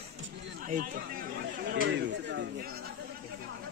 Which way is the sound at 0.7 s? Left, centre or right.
Right.